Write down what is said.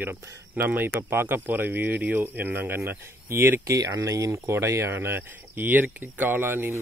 நம்ம இப்போ பார்க்க போகிற வீடியோ என்னங்கன்னா, இயற்கை அன்னையின் கொடையான இயற்கை காளானின்.